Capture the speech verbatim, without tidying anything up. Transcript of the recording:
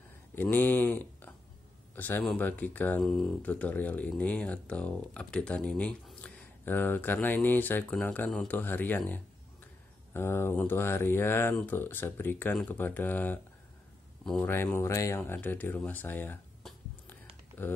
Ini saya membagikan tutorial ini atau updatean ini e, karena ini saya gunakan untuk harian ya. E, untuk harian, untuk saya berikan kepada murai-murai yang ada di rumah saya. E,